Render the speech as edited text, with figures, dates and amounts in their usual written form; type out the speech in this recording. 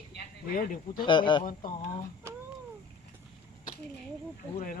เดี๋ยวกูจะอวยพรต่อ รู้เลย.